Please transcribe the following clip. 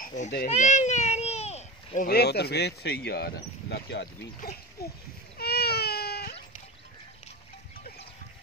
اوہ دیکھ جا۔ اوہ ویکھ۔ ادھر ویکھ سہی یار، اللہ کے آدمی۔